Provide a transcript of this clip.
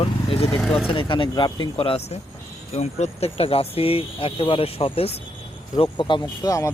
এই যে দেখতে পাচ্ছেন এখানে গ্রাফটিং করা আছে এবং প্রত্যেকটা গাছই একেবারে সতেজ, রোগ পোকামুক্ত।